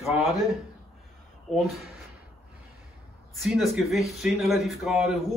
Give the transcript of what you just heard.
Gerade und ziehen das Gewicht, stehen relativ gerade.